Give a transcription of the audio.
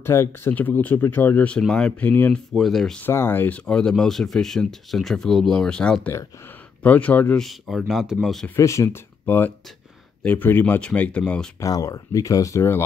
Tech centrifugal superchargers, in my opinion, for their size, are the most efficient centrifugal blowers out there. ProChargers are not the most efficient, but they pretty much make the most power because they're a